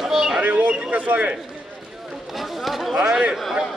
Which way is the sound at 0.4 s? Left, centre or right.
Right.